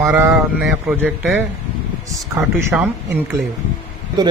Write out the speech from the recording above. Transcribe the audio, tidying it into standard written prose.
हमारा नया प्रोजेक्ट है खाटू श्याम इनक्लेव। तो।